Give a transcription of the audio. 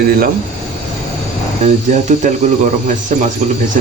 নিলাম। যেহেতু তেলগুলো গরম হয়েছে, মাছগুলো ভেজে।